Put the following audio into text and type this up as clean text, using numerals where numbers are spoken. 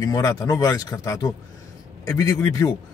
Morata non verrà riscattato. E vi dico di più,